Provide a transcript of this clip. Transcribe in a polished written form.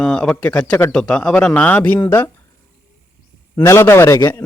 ಅವಕ್ಕೆ ಕಚ್ಚೆ ಕಟ್ಟುತ್ತಾ ಅವರ ನಾಭಿಂದ ನೆಲದವರೆಗೆ.